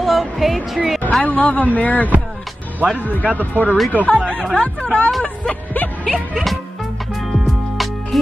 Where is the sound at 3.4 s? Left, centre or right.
Left.